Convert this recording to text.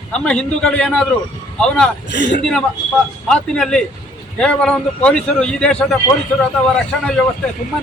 ನಮ್ಮ ಹಿಂದೂಗಳು ಏನಾದರೂ ಅವನ ಈ ಹಿಂದಿನ ಮಾತಿನಲ್ಲಿ ಕೇವಲ ಒಂದು ಪೊಲೀಸರು, ಈ ದೇಶದ ಪೊಲೀಸರು ಅಥವಾ ರಕ್ಷಣಾ ವ್ಯವಸ್ಥೆ ಸುಮ್ಮನೆ.